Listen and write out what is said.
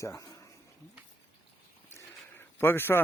Парша.